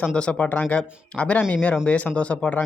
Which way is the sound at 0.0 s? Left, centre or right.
Left.